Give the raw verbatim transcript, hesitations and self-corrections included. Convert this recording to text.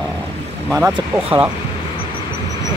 مناطق أخرى.